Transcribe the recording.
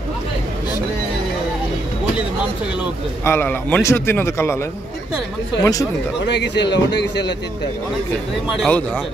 ಅಂದ್ರೆ ಈ ಕೋಳಿದ ಮಾಂಸಗೆಲ್ಲ ಹೋಗ್ತದೆ. ಅಲ್ಲ ಅಲ್ಲ, ಮನುಷ್ಯರು ತಿನ್ನೋದಕ್ಕಲ್ಲ ಅಲ್ಲ ಇದು? ತಿಂತಾರೆ ಮನುಷ್ಯರು. ಮನುಷ್ಯರು ತಿಂತಾರೆ. ಒಣಗಿಸಿ ಎಲ್ಲ ತಿಂತಾರೆ. ಒಣಗಿಸಿ ಡ್ರೈ ಮಾಡಿ. ಹೌದಾ?